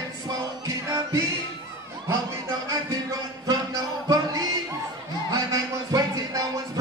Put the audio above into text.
Smoking a beat, and we don't have to run from no police. And I was waiting, I was.